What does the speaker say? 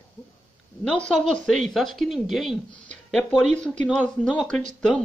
Não só vocês, acho que ninguém. É por isso que nós não acreditamos.